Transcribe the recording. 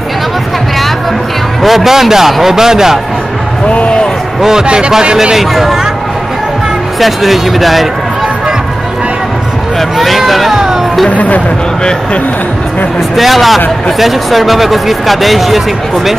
Eu não vou ficar brava porque eu me Ô, banda! Ô, banda! Ô, tem quatro elementos. O que você acha do regime da Erika? É lenda, né? Vamos ver. Estela, você acha que sua irmã vai conseguir ficar 10 dias sem comer?